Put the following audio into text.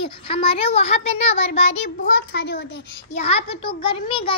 हमारे वहाँ पे ना बर्बादी बहुत सारे होते हैं, यहाँ पे तो गर्मी।